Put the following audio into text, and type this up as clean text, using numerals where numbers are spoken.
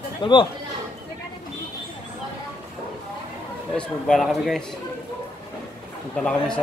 Kalbo! Guys, magbala kami guys. Punta na kami sa